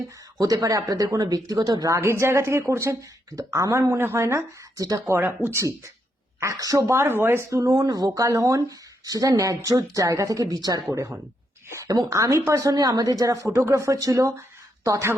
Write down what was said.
হতে পারে আপনাদের কোনো ব্যক্তিগত রাগের জায়গা থেকে করছেন, কিন্তু আমার মনে হয় না যেটা করা উচিত। 100 বার ভয়েস তুলুন, ভোকাল হন, সেটা ন্যায্য জায়গা থেকে বিচার করে হন। এবং আমি পার্সোনালি আমাদের যারা ফটোগ্রাফার ছিল তথা।